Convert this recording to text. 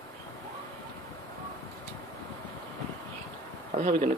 How the hell are we gonna